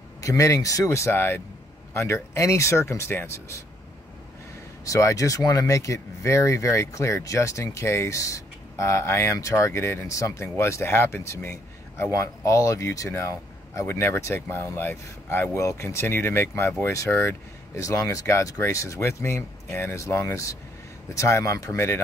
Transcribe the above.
Committing suicide under any circumstances. So I just want to make it very, very clear, just in case I am targeted and something was to happen to me, I want all of you to know I would never take my own life. I will continue to make my voice heard as long as God's grace is with me and as long as the time I'm permitted.